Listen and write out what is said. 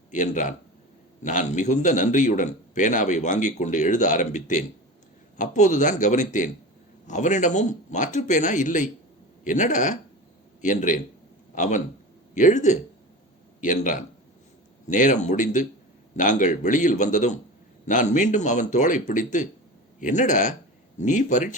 என்றான். நான் மிகுந்த நன்றியுடன் பேனாவை வாங்கிக் கொண்டு எழுத ஆரம்பித்தேன். அப்போதுதான் கவனித்தேன், அவனிடமும் மாற்றுப்பேனா இல்லை. என்னடா என்றேன். அவன் எழுது என்றான். நேரம் முடிந்து நாங்கள் வெளியில் வந்ததும் நான் மீண்டும் அவன் தோளை பிடித்து, என்னடா நீ பரீட்சை